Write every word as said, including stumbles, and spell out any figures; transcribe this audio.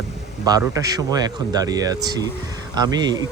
বারোটার সময় এখন দাঁড়িয়ে আছি আমি।